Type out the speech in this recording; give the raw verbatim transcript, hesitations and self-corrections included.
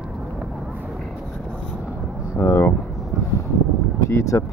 So, Peter.